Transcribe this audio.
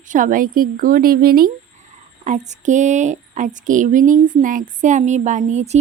সবাইকে good evening. আজকে evening স্ন্যাক্সে আমি বানিয়েছি।